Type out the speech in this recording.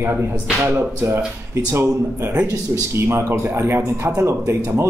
Ariadne has developed its own registry schema called the Ariadne Catalog Data Model.